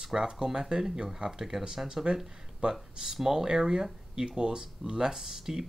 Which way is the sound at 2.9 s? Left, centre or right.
Centre.